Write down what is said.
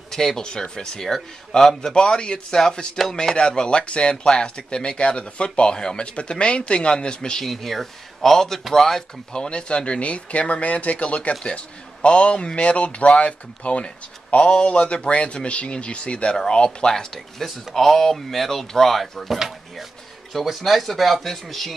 Table surface here. The body itself is still made out of a Lexan plastic they make out of the football helmets, but the main thing on this machine here, all the drive components underneath. Cameraman, take a look at this. All metal drive components. All other brands of machines you see that are all plastic. This is all metal drive we're going here. So what's nice about this machine